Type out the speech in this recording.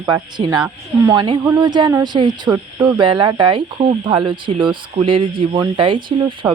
পাচ্ছি না। মনে হলো যেন সেই ছোট্টবেলাটাই খুব ভালো ছিল, স্কুলের জীবনটাই ছিল সব।